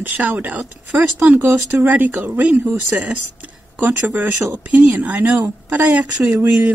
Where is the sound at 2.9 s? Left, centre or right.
Right.